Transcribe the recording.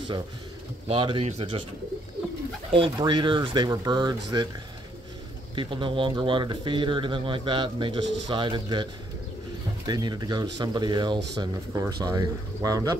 So a lot of these are just old breeders. They were birds that people no longer wanted to feed or anything like that, and they just decided that they needed to go to somebody else, and of course I wound up.